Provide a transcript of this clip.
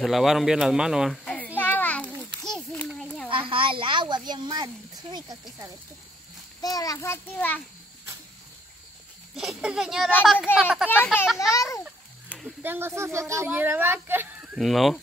Se lavaron bien las manos, ¿ah? Estaba riquísima ya. Ajá, el agua bien más rica que sabe qué. Pero la Fátima. Señora vaca. Tengo sucio aquí. Señora vaca. No.